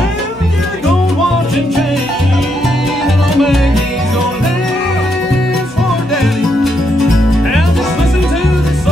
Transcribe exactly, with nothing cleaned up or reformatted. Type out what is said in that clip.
Your gold watch and chain, little Maggie's gonna dance for daddy. Now just listen to this.